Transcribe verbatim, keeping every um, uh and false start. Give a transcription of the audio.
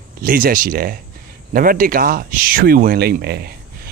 လေးချက်ရှိတယ်နံပါတ်တစ်ကရွှေဝင်လိမ့်မယ်။